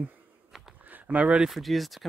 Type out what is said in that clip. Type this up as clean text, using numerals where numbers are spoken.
Am I ready for Jesus to come?